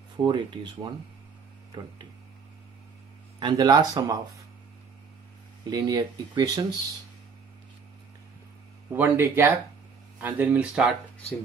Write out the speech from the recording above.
4 8 is 120. And the last sum of linear equations. 1 day gap, and then we'll start.